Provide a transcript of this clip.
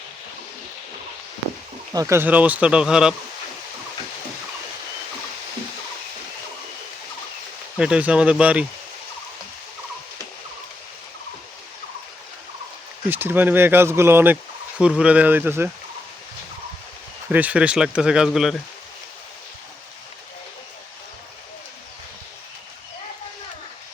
আকাশের অবস্থাটাও খারাপ। এটা হচ্ছে আমাদের বাড়ি। বৃষ্টির পানি পেয়ে গাছগুলো অনেক ফুরফুরে দেখা যাইতেছে, ফ্রেশ ফ্রেশ লাগতেছে গাছগুলারে।